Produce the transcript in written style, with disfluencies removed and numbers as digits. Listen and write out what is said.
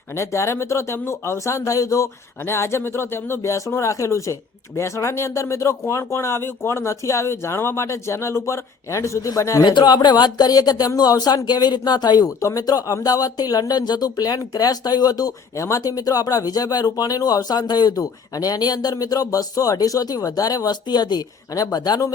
અને ત્યારે મિત્રો તેમનું અવસાન થયું હતું અને આજે મિત્રો તેમનું બેસણું રાખેલું છે. બેસણાની અંદર મિત્રો કોણ કોણ આવ્યું, કોણ નથી આવ્યું, જાણવા માટે ચેનલ ઉપર એન્ડ સુધી બન્યા. મિત્રો, આપણે વાત કરીએ કે તેમનું અવસાન કેવી રીતના થયું, તો મિત્રો, અમદાવાદથી લંડન જતું પ્લેન ક્રેશ થયું હતું. એમાંથી મિત્રો આપણા વિજયભાઈ રૂપાણીનું અવસાન થયું હતું અને એની અંદર મિત્રો 200-250થી વધારે વસ્તી હતી અને બધાનું.